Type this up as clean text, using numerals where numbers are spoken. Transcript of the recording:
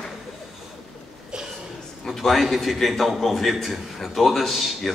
Muito bem, aqui fica então o convite a todas e a